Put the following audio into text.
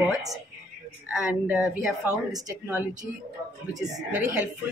Wards, and we have found this technology which is very helpful.